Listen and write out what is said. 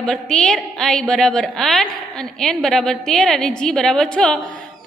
13, આઈ બરાબર 8 અને એન બરાબર 13 અને જી બરાબર 6.